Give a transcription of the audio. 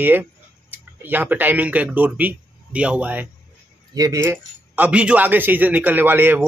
है। यहाँ पे टाइमिंग का एक डॉट भी दिया हुआ है, ये भी है। अभी जो आगे से निकलने वाले है वो।